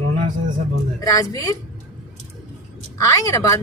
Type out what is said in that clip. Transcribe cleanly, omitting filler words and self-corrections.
Corona से सब बंद है। राजवीर आएंगे ना बाद।